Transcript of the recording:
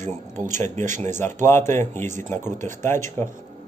получать бешеные зарплаты, ездить на крутых тачках.